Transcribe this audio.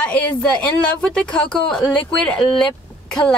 That is the In Love with the Coco Liquid Lip Collection.